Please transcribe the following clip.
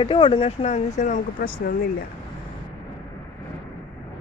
ഓടും കഷ്ണമെന്ന് വെച്ചാൽ നമുക്ക് പ്രശ്നമൊന്നുമില്ല.